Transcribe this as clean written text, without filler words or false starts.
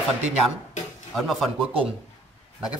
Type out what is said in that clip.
Phần tin nhắn, ấn vào phần cuối cùng là cái.